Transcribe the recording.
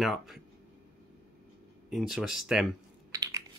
Up into a stem.